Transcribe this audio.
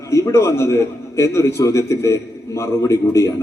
ഇവിടെ വന്നത് എന്നൊരു ചോദ്യത്തിന്റെ മറുപടി കൂടിയാണ്.